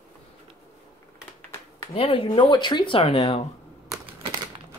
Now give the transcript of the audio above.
Nano, you know what treats are now.